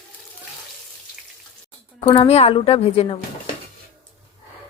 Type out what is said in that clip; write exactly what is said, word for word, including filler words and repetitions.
এখন আমি আলুটা ভেজে নেব।